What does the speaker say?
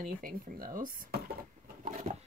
Anything from those.